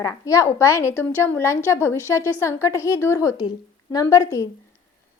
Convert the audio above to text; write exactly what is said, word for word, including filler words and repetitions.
या उपायाने तुमच्या मुलांच्या भविष्याचे संकटही दूर होतील. नंबर तीन.